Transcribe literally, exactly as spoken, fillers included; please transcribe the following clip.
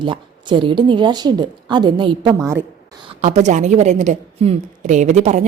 ഇല്ല, ചെറിയൊരു നിരാശയുണ്ട്, അതെന്നാ ഇപ്പം മാറി. അപ്പൊ ജാനകി പറയുന്നുണ്ട്, ഹും രേവതി പറഞ്ഞ.